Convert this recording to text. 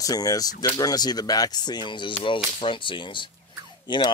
Seeing this, they're going to see the back scenes as well as the front scenes. You know,